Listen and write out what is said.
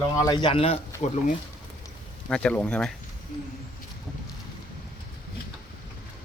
ลองอะไรยันแล้วกดลงนี้ น่าจะลงใช่ไหม